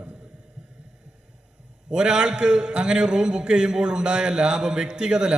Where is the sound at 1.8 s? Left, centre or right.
Centre.